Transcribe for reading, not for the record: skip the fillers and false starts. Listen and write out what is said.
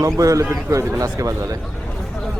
90 হলে বিক্রি করে দিবেন আজকে বাজারে।